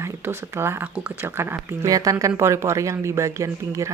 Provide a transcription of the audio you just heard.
Itu setelah aku kecilkan apinya. Kelihatan kan pori-pori yang di bagian pinggir.